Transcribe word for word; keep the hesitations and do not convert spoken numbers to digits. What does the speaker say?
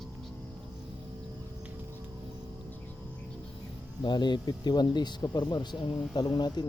Bale, fifty-one days ka-farmers ang talong natin.